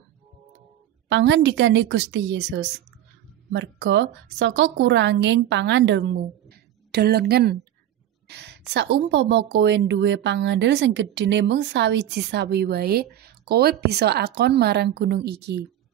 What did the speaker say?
Pangandikane Gusti Yesus, "Merga saka kuranging pangandelmu. Delengen, saumpama kowe duwe pangandel sing gedhene mung sawiji sawi wae, kowe bisa akon marang gunung iki.